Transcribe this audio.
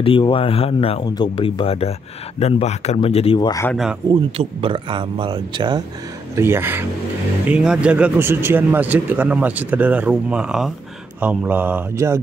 Wahana untuk beribadah dan bahkan menjadi wahana untuk beramal jariah. Ingat, jaga kesucian masjid karena masjid adalah rumah Allah. Jaga.